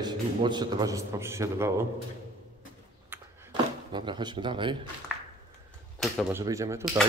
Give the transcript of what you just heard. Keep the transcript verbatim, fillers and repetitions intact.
Młodsze towarzystwo przesiadywało. Dobra, chodźmy dalej. To co, może wyjdziemy tutaj?